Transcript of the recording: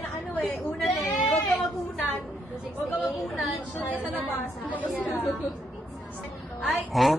Ano eh, unan eh. Huwag ka mag-unan. Huwag ka mag-unan. Doon ka sa labas. Lumabas ka. Ay!